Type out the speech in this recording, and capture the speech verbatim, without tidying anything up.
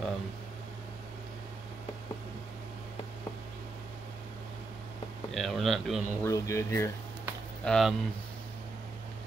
Um, yeah, we're not doing real good here. Um,